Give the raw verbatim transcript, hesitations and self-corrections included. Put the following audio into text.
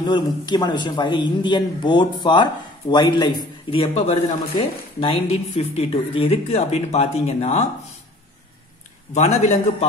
இன்னொரு முக்கியமான விஷயம் பாருங்க, Indian Board for Wild Life. இது எப்ப வருது நமக்கு? Nineteen fifty two. இது எதுக்கு அப்படின்னு பாத்தீங்கன்னா வனவிலங்கு.